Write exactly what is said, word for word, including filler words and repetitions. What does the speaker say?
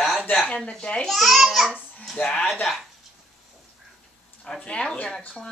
Dada. And the date is. Dada. I can't believe Now we're gonna climb.